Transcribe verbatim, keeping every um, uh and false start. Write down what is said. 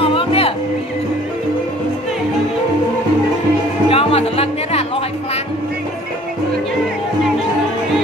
បងនេះចង់មកសន្លឹកទៀតអាលោះឲ្យខ្លាំង។